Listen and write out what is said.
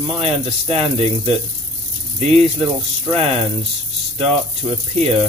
My understanding that these little strands start to appear.